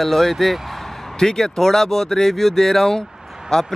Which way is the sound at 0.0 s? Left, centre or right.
Centre.